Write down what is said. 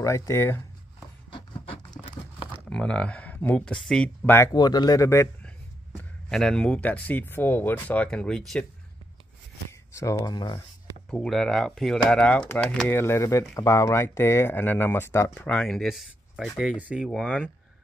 Right there. I'm gonna move the seat backward a little bit and then move that seat forward so I can reach it. So I'm gonna pull that out, peel that out right here a little bit, about right there, and then I'm gonna start prying this right there. You see one,